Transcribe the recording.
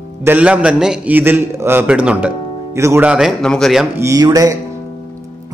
ഇതെല്ലാം തന്നെ ഇതിൽ പെടുന്നുണ്ട്. ഇതുകൂടാതെ നമുക്കറിയാം ഈയുടെ